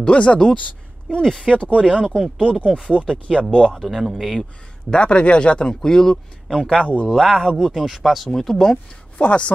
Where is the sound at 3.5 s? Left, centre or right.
Left.